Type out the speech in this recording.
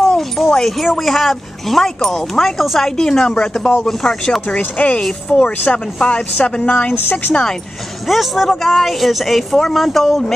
Oh boy, here we have Michael. Michael's ID number at the Baldwin Park Shelter is A4757969. This little guy is a 4-month-old.